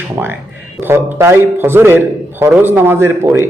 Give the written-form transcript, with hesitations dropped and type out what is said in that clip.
সময়। তাই ফজরের ফরজ নামাজের পরে।